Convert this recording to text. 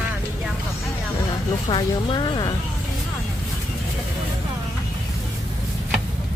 นะคะลูกค้าเยอะมาก